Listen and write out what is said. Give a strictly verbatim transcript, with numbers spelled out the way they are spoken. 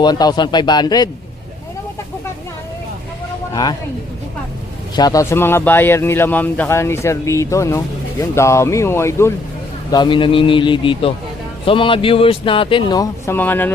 one thousand five hundred. Ha? Shoutout sa mga buyer nila ma'am tsaka ni sir dito, no? Yan, dami oh, idol. Dami namimili dito. So mga viewers natin, no, sa mga nanonood.